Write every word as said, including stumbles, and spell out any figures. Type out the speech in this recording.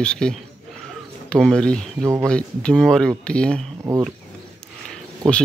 इसके, तो मेरी जो भाई जिम्मेवारी होती है और कोशिश।